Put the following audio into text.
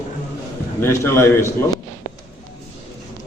National హైవేస్లో.